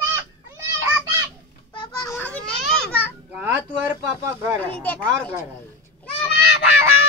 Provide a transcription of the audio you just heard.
कहाँ तुम्हारे पापा घर है? हमार घर है।